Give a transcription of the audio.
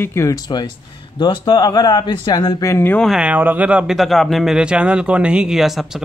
Kids toys. दोस्तों, अगर आप इस चैनल पे न्यू हैं और अगर अभी तक आपने मेरे चैनल को नहीं किया सब्सक्राइब।